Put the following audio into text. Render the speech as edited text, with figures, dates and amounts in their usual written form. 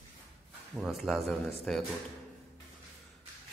У нас лазерные стоят вот.